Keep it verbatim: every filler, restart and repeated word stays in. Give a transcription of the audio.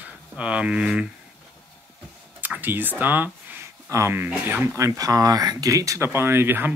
Ähm, die ist da. Ähm, wir haben ein paar Geräte dabei. Wir haben